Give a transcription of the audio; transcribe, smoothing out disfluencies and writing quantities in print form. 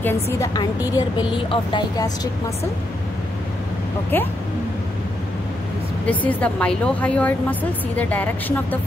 You can see the anterior belly of digastric muscle. Okay. This is the mylohyoid muscle. See the direction of the